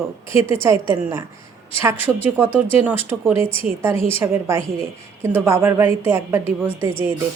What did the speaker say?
খেতে চাইতেন না। শাকসবজি কত যে নষ্ট করেছি তার হিসাবের বাহিরে। কিন্তু বাবার বাড়িতে একবার ডিভোর্স দিয়ে যেয়ে দেখ।